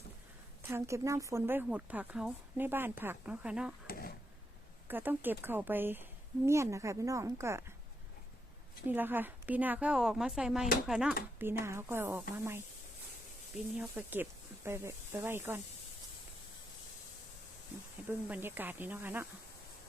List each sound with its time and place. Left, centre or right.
0.7 s speech: centre
3.8 s a sound: left
4.9 s speech: centre
8.9 s speech: centre
13.7 s speech: centre
18.3 s speech: centre